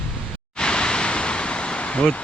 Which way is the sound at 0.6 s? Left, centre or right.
Left.